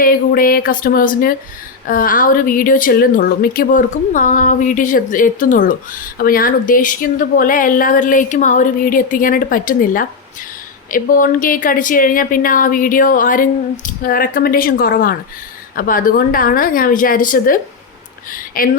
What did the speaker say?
കൂടെ കസ്റ്റമേഴ്സിന് ആ ഒരു വീഡിയോ ചെല്ലുന്നുള്ളൂ, മിക്ക പേർക്കും ആ വീഡിയോ എത്തുന്നുള്ളൂ. അപ്പോൾ ഞാൻ ഉദ്ദേശിക്കുന്നത് പോലെ എല്ലാവരിലേക്കും ആ ഒരു വീഡിയോ എത്തിക്കാനായിട്ട് പറ്റുന്നില്ല. ഇപ്പോൾ 1K അടിച്ചു കഴിഞ്ഞാൽ പിന്നെ ആ വീഡിയോ ആരും റെക്കമെൻഡേഷൻ കുറവാണ്. അപ്പോൾ അതുകൊണ്ടാണ് ഞാൻ വിചാരിച്ചത്.